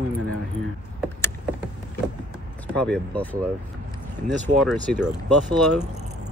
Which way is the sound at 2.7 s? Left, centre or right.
Centre.